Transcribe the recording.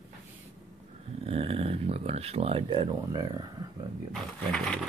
And we're going to slide that on there. I'm going to get my finger.